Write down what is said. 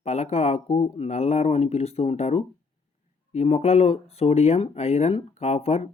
పలక ఆకు, నల్లారం అని పిలుస్తూ ఉంటారు. ఈ మొక్కలలో sodium, iron, copper,